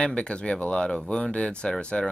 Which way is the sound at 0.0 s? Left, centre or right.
Left.